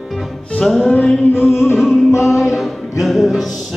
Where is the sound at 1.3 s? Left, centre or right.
Left.